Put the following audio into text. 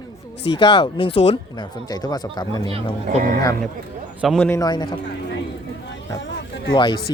4910นะครับสนใจโทรมาสอบถามกันนี้ครับคนงามๆเนี่ย20,000น้อยๆนะครับ ครับ100